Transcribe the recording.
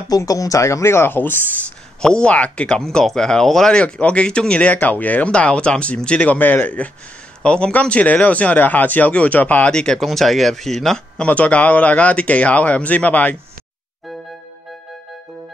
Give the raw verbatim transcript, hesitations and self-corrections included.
般公仔咁，呢個係好好滑嘅感覺嘅，係我覺得呢個我幾中意呢一嚿嘢，咁但係我暫時唔知呢個咩嚟嘅。好，咁今次嚟呢度先，我哋下次有機會再拍一啲夾公仔嘅片啦。咁啊，再教大家一啲技巧，係咁先，拜拜。